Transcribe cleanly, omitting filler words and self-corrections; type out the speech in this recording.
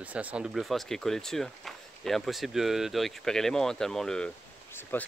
Le 500 double face qui est collé dessus, hein. Et impossible de récupérer l'aimant, hein, tellement le. Je sais pas ce